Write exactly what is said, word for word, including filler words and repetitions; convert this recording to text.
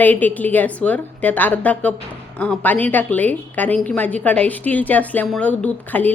कढाई टेकली गॅसवर, त्यात अर्धा कप पाणी टाकले, कारण की माझी कढाई स्टीलची असल्यामुळं दूध खाली.